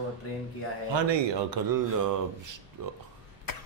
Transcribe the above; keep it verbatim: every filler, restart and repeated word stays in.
Train किया है। हाँ नहीं, कर्नल।